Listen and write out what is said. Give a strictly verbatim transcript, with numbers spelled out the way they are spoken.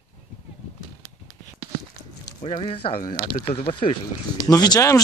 Bo ja wyjeżdżałem, a ty to zobaczyłeś, jak myśmy wyjeżdżali. No widziałem,